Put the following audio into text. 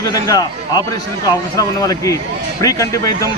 విధంగా ఆపరేషన్కు అవసరం ఉన్న వాళ్ళకి ఫ్రీ కంటి వైద్యం.